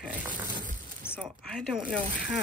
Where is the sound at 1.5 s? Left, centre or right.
Centre.